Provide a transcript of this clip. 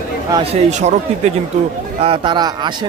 সেই সড়কটিতে কিন্তু তারা আসেন।